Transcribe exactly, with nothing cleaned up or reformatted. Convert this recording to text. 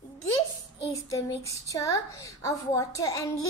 This is the mixture of water and